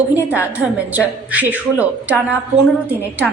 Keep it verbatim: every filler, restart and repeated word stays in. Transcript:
অভিনেতা ধর্মেন্দ্র। শেষ হলো টানা পনেরো দিনের টানা।